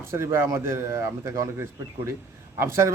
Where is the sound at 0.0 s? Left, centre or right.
Right.